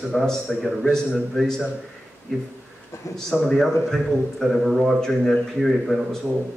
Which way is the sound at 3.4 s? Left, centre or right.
Centre.